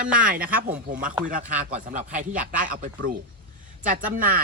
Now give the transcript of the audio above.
จำหน่ายนะครับผมมาคุยราคาก่อนสำหรับใครที่อยากได้เอาไปปลูก จัดจำหน่าย